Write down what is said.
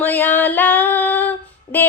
आला.